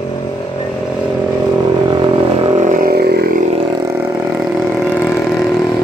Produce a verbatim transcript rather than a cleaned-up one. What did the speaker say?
(no speech)